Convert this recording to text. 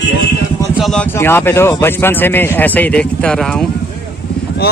यहाँ पे तो बचपन से मैं ऐसे ही देखता रहा हूँ।